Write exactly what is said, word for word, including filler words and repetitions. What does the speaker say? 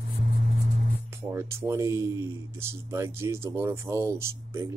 Part twenty. This is Black G's, the Lord of Hosts. Big.